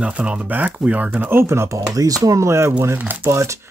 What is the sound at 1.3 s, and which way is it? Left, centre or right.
Speech, right.